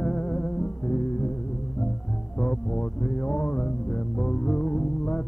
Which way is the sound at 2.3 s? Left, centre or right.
Left.